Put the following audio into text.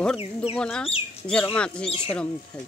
Vote দেবো না, যেরম আছি সেরম থাকি।